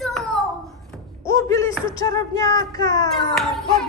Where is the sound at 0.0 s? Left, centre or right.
Centre.